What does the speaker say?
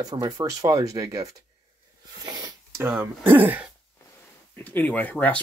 For my first Father's Day gift. Anyway,